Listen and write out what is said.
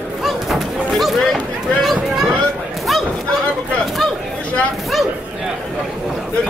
Get ready, get ready. Good. Good uppercut. Good shot.